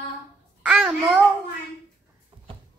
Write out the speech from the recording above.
Amo.